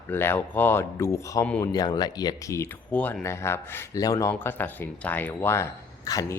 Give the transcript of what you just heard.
แล้วก็ดูข้อมูลอย่างละเอียดถี่ถ้วนนะครับ แล้วน้องก็ตัดสินใจว่าคันนี้